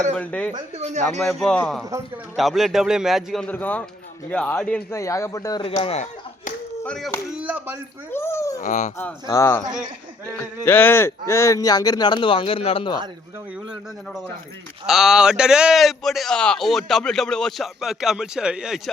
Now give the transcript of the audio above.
Belt. நம்ம இப்போ W W மேட்சுக்கு வந்திருக்கோம். இங்க ஆடியன்ஸ் தான் ஏகப்பட்டவர் இருக்காங்க. பாருங்க, ஃபுல்லா பல்பு. ஆ ஆ ஏய் ஏய், நீ அங்கிருந்து நடந்து வா, அங்கிருந்து நடந்து வா. ஆ டேய் போடு. ஆ ஓ டபிள்யூ டபிள்யூ ஓ.